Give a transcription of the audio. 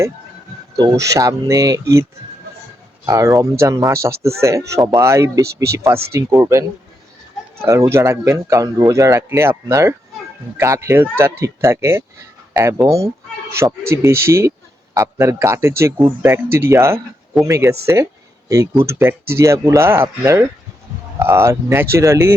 তো সামনে ঈদ আর রমজান মাস আসতেছে, সবাই বেশি বেশি ফাস্টিং করবেন, রোজা রাখবেন, কারণ রোজা রাখলে আপনার গাট হেলথটা ঠিক থাকে এবং সবচেয়ে বেশি আপনার গাটে যে গুড ব্যাকটেরিয়া কমে গেছে, এই গুড ব্যাকটেরিয়াগুলা আপনার ন্যাচারালি।